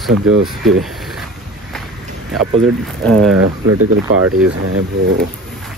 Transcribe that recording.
जो उसके opposite political parties हैं वो।